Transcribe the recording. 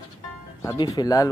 अभी फ़िलहाल।